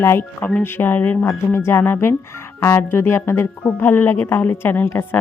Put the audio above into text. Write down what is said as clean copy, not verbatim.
Like, comment, শেয়ারের মাধ্যমে জানাবেন। আর যদি আপনাদের খুব ভালো লাগে তাহলে চ্যানেলটা